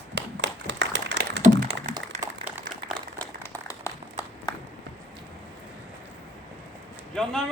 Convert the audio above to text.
Jandarma.